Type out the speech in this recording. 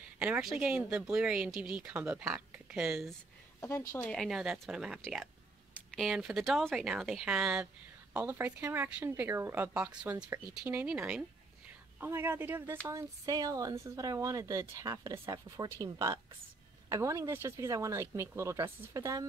And I'm actually getting the Blu-ray and DVD combo pack because eventually I know that's what I'm gonna have to get. And for the dolls right now, they have all the Fryce Camera Action bigger boxed ones for $18.99. Oh my god, they do have this on sale, and this is what I wanted, the taffeta set for 14 bucks. I've been wanting this just because I want to like make little dresses for them.